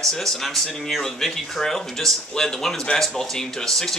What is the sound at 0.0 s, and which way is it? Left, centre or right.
Speech, centre.